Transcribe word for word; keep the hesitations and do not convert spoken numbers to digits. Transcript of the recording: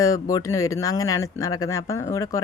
ബോട്ടിന് വരുന്നു. അങ്ങനെയാണ് നടക്കുന്നത്. അപ്പം ഇവിടെ കുറേ.